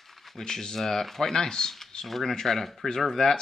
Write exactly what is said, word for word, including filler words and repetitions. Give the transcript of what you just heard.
which is uh, quite nice. So we're gonna try to preserve that.